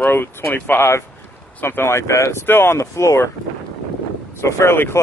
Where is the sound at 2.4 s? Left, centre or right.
Left.